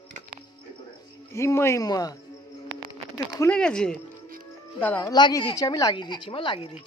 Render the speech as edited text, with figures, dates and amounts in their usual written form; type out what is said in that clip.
হিম্মা হিম্মা, এটা খুলে গেছে। দাঁড়াও, লাগিয়ে দিচ্ছি, আমি লাগিয়ে দিচ্ছি মা, লাগিয়ে দিচ্ছি।